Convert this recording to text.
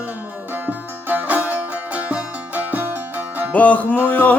Bakmıyor.